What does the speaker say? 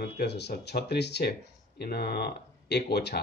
કહેશો, સર, 36 છે, એના એક ઓછા.